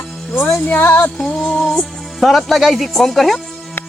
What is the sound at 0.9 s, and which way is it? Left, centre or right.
Music, left.